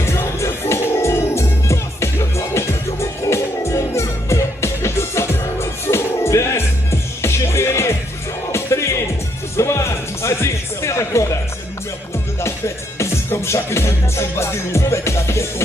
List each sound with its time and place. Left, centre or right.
0.0 s music: left
12.4 s music: left